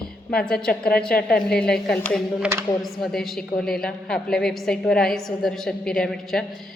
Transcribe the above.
माझा चक्रा चार्ट आणलेला आहे, काल पेंडुलम कोर्समध्ये शिकवलेला. हा आपल्या वेबसाईटवर आहे सुदर्शन पिरॅमिडच्या.